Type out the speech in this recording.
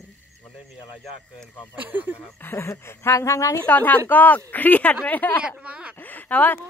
มันไม่มีอะไรยากเกินความพยายามนะครับ ทางที่ตอนทำก็เครียดไหม เครียดมาก แต่ว่า